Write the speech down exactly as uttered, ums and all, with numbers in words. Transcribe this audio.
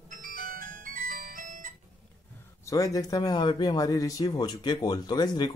So guys देखते हैं यहाँ पे हमारी रिसीव हो चुकी है कॉल। तो गाइस।